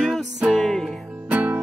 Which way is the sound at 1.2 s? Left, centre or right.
Right.